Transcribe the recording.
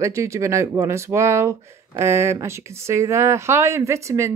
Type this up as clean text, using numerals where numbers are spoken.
They do do an oat one as well. As you can see there, high in vitamin.